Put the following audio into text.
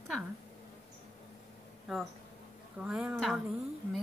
Tá. Ó. Correndo, Tá. molinho.